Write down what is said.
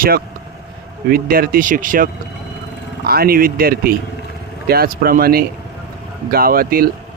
शिक्षक, विद्यार्थी, शिक्षक आणि विद्यार्थी, त्याचप्रमाणे गावातील.